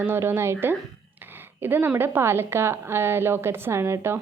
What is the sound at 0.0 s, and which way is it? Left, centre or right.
A woman's voice, right.